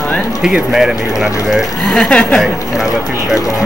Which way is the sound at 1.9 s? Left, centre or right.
Centre.